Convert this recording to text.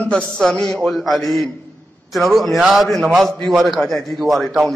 တဆမီအူလ်အလီမ်။ ကျွန်တော်တို့အများအားဖြင့် နမတ်ပြီးသွားတဲ့ခါကျရင် ဒီဒူဝါတွေတောင်း